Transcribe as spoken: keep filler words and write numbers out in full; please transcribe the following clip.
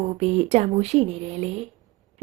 ပိုပြီးတန်ဖိုးရှိနေတယ်လေ။